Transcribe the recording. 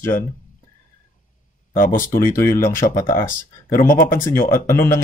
Dyan. Tapos tuloy-tuloy lang siya pataas. Pero mapapansin nyo, anong nangyari?